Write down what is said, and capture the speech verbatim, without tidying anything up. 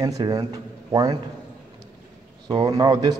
Incident point. So now this.